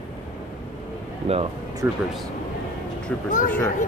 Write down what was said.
No, troopers. Troopers for sure.